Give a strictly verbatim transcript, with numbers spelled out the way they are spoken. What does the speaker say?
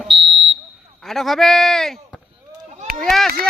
আটক হবে। Yes.